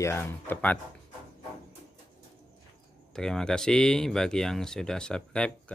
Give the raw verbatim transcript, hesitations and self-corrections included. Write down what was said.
Yang tepat. Terima kasih bagi yang sudah subscribe.